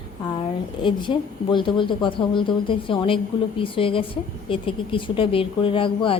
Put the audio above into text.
আর এই যে বলতে বলতে কথা বলতে বলতে যে অনেকগুলো পিস হয়ে গেছে, এ থেকে কিছুটা বের করে রাখবো।